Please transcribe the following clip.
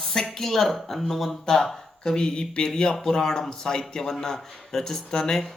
Secular ಅನ್ನುವಂಥ ಕವಿ ಈ ಪೆರಿಯ ಪುರಾಣಂ ಸಾಹಿತ್ಯವನ್ನು ರಚಿಸ್ತಾನೆ.